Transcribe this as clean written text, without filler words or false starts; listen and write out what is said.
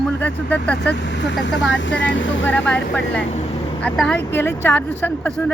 मुलगा सुद्धा तसंच छोटासा बाहेर आणि तो घराबाहेर पडलाय. आता हा गेले 4 दिवसांपासून.